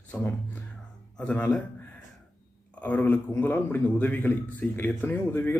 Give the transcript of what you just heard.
சமம். அதனால் அவர்களுக்கு உங்களால் முடிந்த உதவிகளை செய்யுங்கள். எத்தனையோ உதவிகள்.